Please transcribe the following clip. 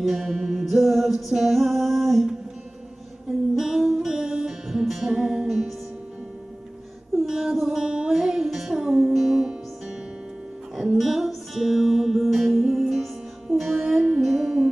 End of time. And love will protect. Love always hopes. And love still believes when you.